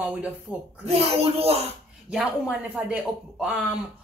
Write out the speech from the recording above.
With the fuck. Go on with what? Your woman never there up.